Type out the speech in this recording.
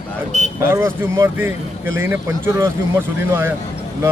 12 વર્ષની ઉંમરથી કે લઈને 75 વર્ષની ઉંમર સુધીનો આ.